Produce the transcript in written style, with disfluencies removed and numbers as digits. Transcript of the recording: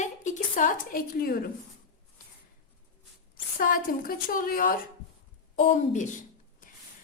2 saat ekliyorum. Saatim kaç oluyor? 11.